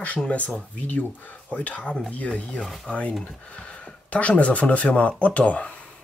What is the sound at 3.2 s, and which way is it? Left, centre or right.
Speech, left.